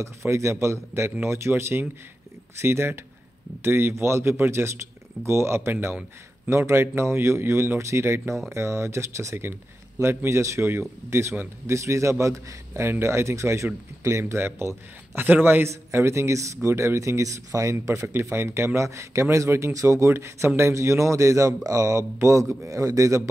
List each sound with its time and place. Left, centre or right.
0.0 s a man's voice: right
12.8 s speech: right
15.1 s a man's voice: right
15.6 s a man's voice: right
17.7 s speech: right
18.0 s a man's voice: right
20.1 s a man's voice: right